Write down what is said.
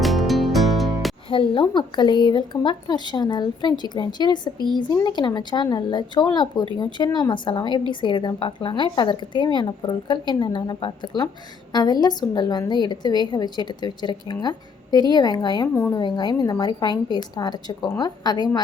Hello மக்களே, welcome back to our channel Frenchy Crunchy Recipes. இன்றைக்கி நம்ம சேனலில் சோளா பூரியும் சென்னா மசாலாவும் எப்படி செய்கிறதுன்னு பார்க்கலாங்க. இப்போ அதற்கு தேவையான பொருட்கள் என்னென்னு பார்த்துக்கலாம். நான் வெள்ளை சுண்டல் வந்து எடுத்து வேக வச்சு எடுத்து வச்சுருக்கேங்க. பெரிய வெங்காயம் 3 வெங்காயம் இந்த மாதிரி ஃபைன் பேஸ்ட்டாக அரைச்சிக்கோங்க. அதே மாதிரி.